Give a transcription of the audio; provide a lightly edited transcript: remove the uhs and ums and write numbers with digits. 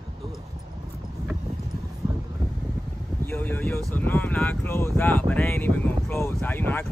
Do it. Yo, yo, yo, so normally I close out, but I ain't even gonna close out. You know, I